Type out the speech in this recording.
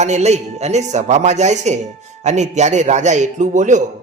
લઈ અને સભામાં જાય છે અને ત્યારે રાજા એટલું બોલ્યો.